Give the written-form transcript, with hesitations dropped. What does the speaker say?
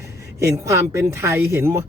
เห็นความเป็นไทยเห็น